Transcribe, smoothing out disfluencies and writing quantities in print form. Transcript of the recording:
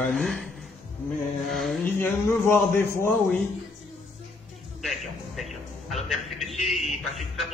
Mais il vient me voir des fois, oui. D'accord, d'accord. Alors merci monsieur et passez une très